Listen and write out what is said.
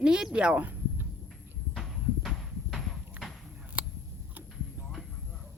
นิดเดียว